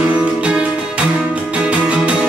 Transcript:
(no speech)